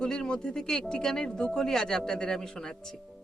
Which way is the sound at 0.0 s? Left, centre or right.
Centre.